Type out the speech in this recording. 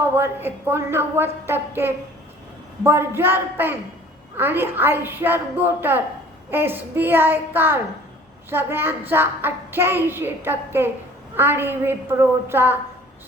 Power 89%, Berger paint आणि Eicher motor, SBI card सगळ्यांचा 88% आणि विप्रोचा.